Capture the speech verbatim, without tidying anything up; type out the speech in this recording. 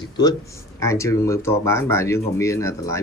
តិចតួចអាចអញ្ជើញមើលផ្ទាល់បានបាទយើងក៏មានតម្លៃ។